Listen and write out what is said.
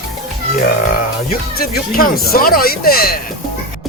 이야, 육즙 육향 살아있네.